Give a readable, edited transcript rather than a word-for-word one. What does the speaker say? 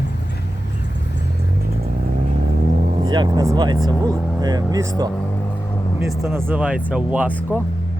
Як називається місто? Місто називається Васко.